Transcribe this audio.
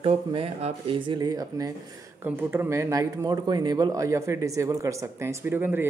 Laptop में आप easily अपने कंप्यूटर में नाइट मोड को इनेबल या फिर डिसेबल कर सकते हैं। इस वीडियो के अंदर।